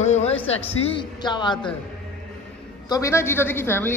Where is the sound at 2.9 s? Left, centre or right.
Centre.